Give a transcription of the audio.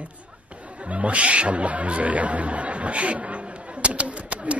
Maşallah Müzeyyen Hanım, maşallah.